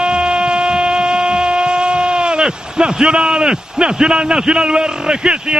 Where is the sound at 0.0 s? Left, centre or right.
Right.